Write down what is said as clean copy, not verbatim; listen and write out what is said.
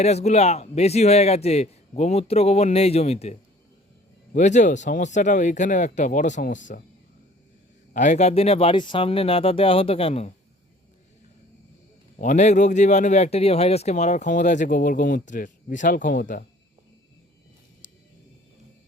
ভাইরাসগুলো বেশি হয়ে গেছে, গোমূত্র গোবর নেই জমিতে, বুঝেছো? সমস্যাটা এখানে একটা বড় সমস্যা। আগেকার দিনে বাড়ির সামনে নাতা দেওয়া হতো কেন? অনেক রোগ জীবাণু ব্যাকটেরিয়া ভাইরাসকে মারার ক্ষমতা আছে গোবর গোমূত্রের, বিশাল ক্ষমতা।